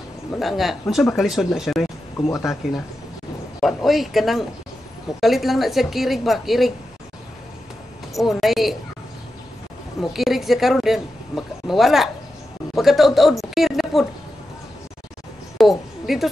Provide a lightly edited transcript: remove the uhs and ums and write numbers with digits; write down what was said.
Muna nga. Unsa ba kalisod na siya, nay? Kung atake na? Kuan oy, kanang mukalit lang na siya kirig ba, kirig. Oh, nay mukirig siya karon din mawala. Pagkataod-taod mukirig na pud. Oh, dito.